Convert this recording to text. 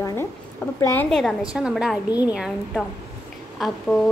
ആണ്. അപ്പോൾ പ്ലാന്റ് ഏതാണെന്ന് വെച്ചാൽ നമ്മുടെ അഡീനിയാണ് കേട്ടോ. അപ്പോൾ